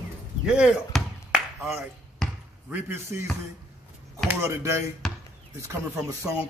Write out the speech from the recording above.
Yeah. All right. Reaping season, quote of the day is coming from a song.